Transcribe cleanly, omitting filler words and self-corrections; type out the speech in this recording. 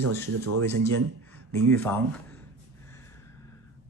洗手池的主卧卫生间、淋浴房。